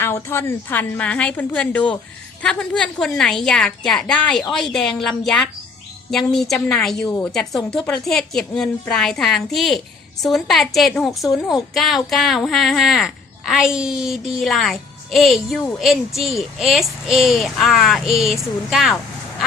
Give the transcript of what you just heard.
เอาท่อนพันธุ์มาให้เพื่อนๆดู ถ้าเพื่อนๆคนไหนอยากจะได้อ้อยแดงลำยักษ์ ยังมีจำหน่ายอยู่จัดส่งทั่วประเทศเก็บเงินปลายทางที่ 0876069955 ID Line AUNGSARA 09.